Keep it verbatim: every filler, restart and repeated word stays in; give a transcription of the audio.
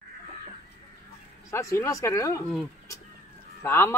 Sir Srinivas గారు, రామ.